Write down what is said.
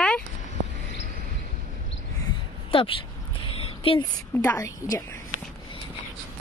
Dobrze, więc dalej idziemy.